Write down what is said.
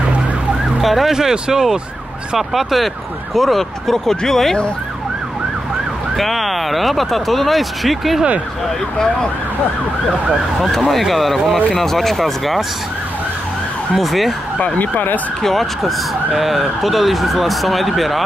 Caralho, Jair, o seu sapato é couro crocodilo, hein? É. Caramba, tá todo na stick, hein, Jair? Aí tá, ó. Então tamo aí, galera. Vamos aqui nas Óticas Gás. Vamos ver. Me parece que óticas, toda a legislação é liberada.